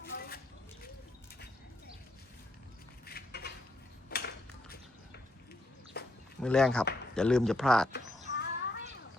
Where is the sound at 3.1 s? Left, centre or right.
Left.